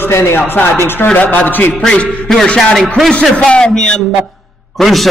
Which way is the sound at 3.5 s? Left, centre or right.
Centre.